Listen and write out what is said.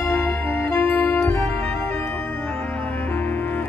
(no speech)